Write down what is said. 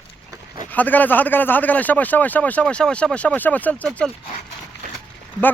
हात घालायचा, हात घालायचा, हात घालायचा. शबाश, शबाश, शबाश, शबाश, शबाश, शबाश, शबाश, शबाश. चल चल चल. बघ.